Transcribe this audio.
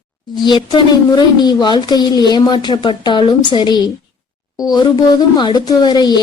எத்தனை முறை நீ வாழ்க்கையில் ஏமாற்றப்பட்டாலும் சரி, ஒருபோதும் அடுத்து வர.